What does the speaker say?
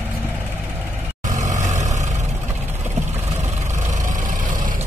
(no speech)